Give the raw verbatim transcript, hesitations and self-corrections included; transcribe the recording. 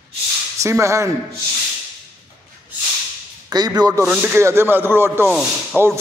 See my hand. கை இப்படி ஓட்டும், ரெண்டு கை அதே மாதிரி அது கூட ஓட்டும். அவுட்.